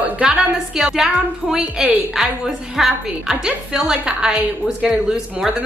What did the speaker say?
Got on the scale, down 0.8. I was happy. I did feel like I was gonna lose more than